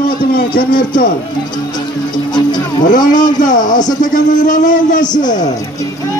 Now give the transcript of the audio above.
Bilan konvertdan. Ronaldo, Asad akaning Ronaldosi.